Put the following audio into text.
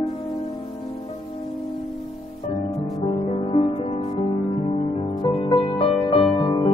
(no speech)